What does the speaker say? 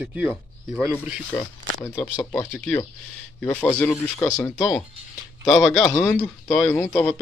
Aqui, ó, e vai lubrificar. Vai entrar por essa parte aqui, ó, e vai fazer a lubrificação. Então, ó, tava agarrando, tá? Eu não tava.